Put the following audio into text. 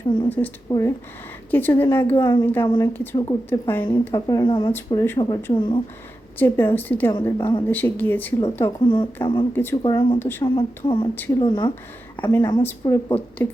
জন্য চেষ্টা করি। কিছুদিন আগেও আমি তেমন কিছু করতে পারিনি। তারপরে নামাজ পড়ে সবার জন্য যে পরিস্থিতি আমাদের বাংলাদেশে গিয়েছিল, তখনও তেমন কিছু করার মতো সামর্থ্য আমার ছিল না। আমি নামাজ পড়ে প্রত্যেক।